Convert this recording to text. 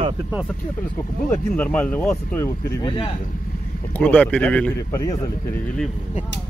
15 лет или сколько, был один нормальный УАЗ, и то его перевели. Блин. Вот Куда перевели? Порезали, перевели.